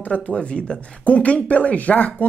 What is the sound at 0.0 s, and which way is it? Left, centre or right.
Speech, left.